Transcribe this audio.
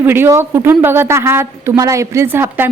Video कुठून बघत आहात, तुम्हाला एप्रिलचा हप्ता.